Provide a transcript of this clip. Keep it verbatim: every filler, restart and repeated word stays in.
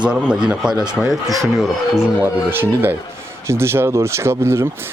Da yine paylaşmayı düşünüyorum uzun vadede. Şimdi değil. Şimdi dışarı doğru çıkabilirim.